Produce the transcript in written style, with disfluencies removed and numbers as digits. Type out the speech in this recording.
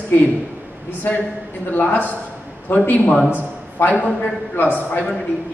Scale. He said in the last 30 months, 500 plus, 580.